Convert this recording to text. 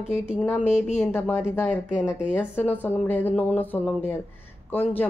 கேட்டிங்கன்னா மேபி இந்த மாதிரி தான் இருக்குது. எனக்கு எஸ்ன்னு சொல்ல முடியாது, நோன்னு சொல்ல முடியாது. கொஞ்சம்.